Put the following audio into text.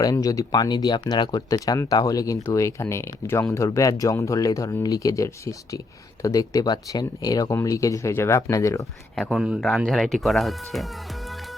যদি পানি দিয়ে আপনারা করতে চান তাহলে কিন্তু এখানে জং ধরবে, আর জং ধরলেই ধরেন লিকেজের সৃষ্টি। তো দেখতে পাচ্ছেন এরকম লিকেজ হয়ে যাবে আপনাদেরও। এখন রান ঝালাইটি করা হচ্ছে।